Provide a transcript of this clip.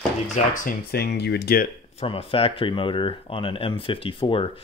The exact same thing you would get from a factory motor on an M54.